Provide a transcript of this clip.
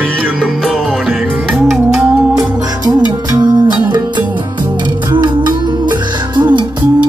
In the morning. Ooh, ooh, ooh, ooh, ooh, ooh.